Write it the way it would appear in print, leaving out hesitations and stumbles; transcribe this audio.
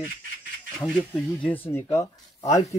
간격도 유지했으니까 알길.